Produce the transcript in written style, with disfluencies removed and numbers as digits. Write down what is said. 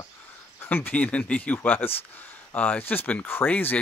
being in the U.S. It's just been crazy.